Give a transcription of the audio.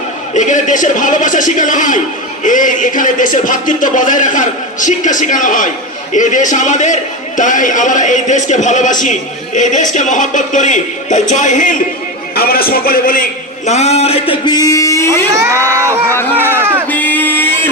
এখানে দেশের ভালোবাসা শেখানো হয়, এখানে দেশের ভ্রাতৃত্ব বজায় রাখার শিক্ষা শেখানো হয়। এই দেশ আমাদের, তাই আমরা এই দেশকে ভালোবাসি, এই দেশকে মহব্বত করি। তাই জয় হিন্দ। আমরা সকলে বলি নারায়ে তাকবীর, নারায়ে তাকবীর।